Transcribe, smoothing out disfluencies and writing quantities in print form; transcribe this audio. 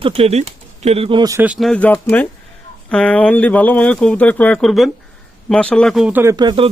তো টেডির কোনো শেষ নাই, জাত নাই। অনলি ভালো মানের কবুতর ক্রয় করবেন। মাশাআল্লাহ কবুতর এই পেয়ারটার।